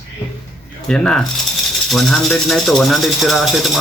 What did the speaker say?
Yan na. 100 na ito. 100 piraso ito mga.